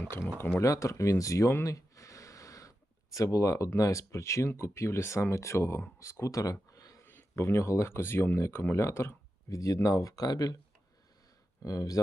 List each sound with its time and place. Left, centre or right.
0.3 s speech: left
0.6 s speech: left
1.6 s a sound: left
3.8 s speech: left
7.0 s speech: left
11.6 s speech: left